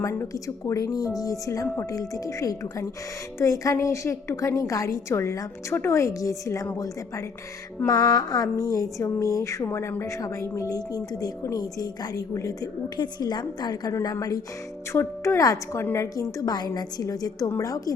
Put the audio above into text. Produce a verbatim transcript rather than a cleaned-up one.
সামান্য কিছু করে নিয়ে গিয়েছিলাম হোটেল থেকে সেইটুখানি। তো এখানে এসে একটুখানি গাড়ি চড়লাম, ছোট হয়ে গিয়েছিলাম বলতে পারেন। মা, আমি, এই যে মেয়ে, সুমন, আমরা সবাই মিলেই কিন্তু দেখুন এই যে এই গাড়িগুলোতে উঠেছিলাম। তার কারণ আমার এই ছোট্ট রাজকন্যার কিন্তু বায়না ছিল যে তোমরাও কিন্তু।